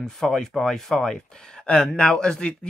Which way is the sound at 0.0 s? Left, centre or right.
Centre.